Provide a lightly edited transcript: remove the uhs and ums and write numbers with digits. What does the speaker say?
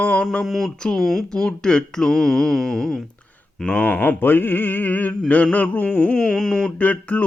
చూపుటెట్లు నాపై నెనరూనుటెట్లు.